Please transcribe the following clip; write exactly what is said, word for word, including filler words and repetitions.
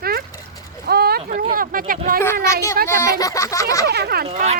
ฮะ โอ้ทะลุออกมาจากร้อยมาลัยก็จะเป็นที่ให้อาหารปลา